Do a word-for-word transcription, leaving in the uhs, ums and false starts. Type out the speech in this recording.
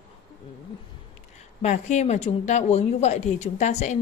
Và khi mà chúng ta uống như vậy thì chúng ta sẽ.